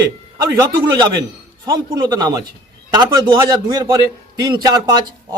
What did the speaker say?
আপনি যতগুলো যাবেন সম্পূর্ণতা নাম আছে। তারপরে 2002-এর পরে 3, 4, 5।